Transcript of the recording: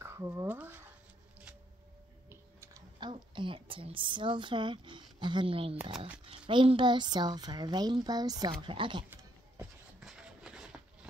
Cool. Oh, and it turns silver and then rainbow. Rainbow, silver, rainbow, silver. Okay.